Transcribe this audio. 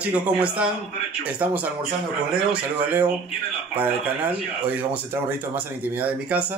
Chicos, ¿cómo están? Estamos almorzando con Leo. Saludos a Leo para el canal. Hoy vamos a entrar un ratito más en la intimidad de mi casa.